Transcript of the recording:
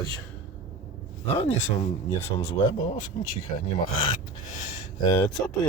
No, nie są złe, bo są ciche, nie ma. Co tu